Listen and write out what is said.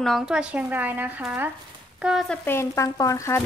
น้องจังหวัดเชียงรายนะคะ ก็จะเป็นปังปอนค่ะ